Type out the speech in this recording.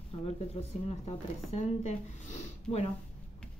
A ver qué otro signo está presente. Bueno.